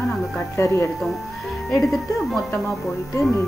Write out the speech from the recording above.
நாங்கள் கட்லரி எடுத்தோம். எடுத்துகிட்டு மொத்தமாக போயிட்டு.